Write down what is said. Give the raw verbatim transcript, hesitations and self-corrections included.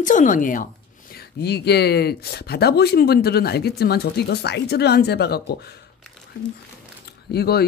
삼천 원이에요. 이게 받아보신 분들은 알겠지만 저도 이거 사이즈를 안 재봐갖고 이거.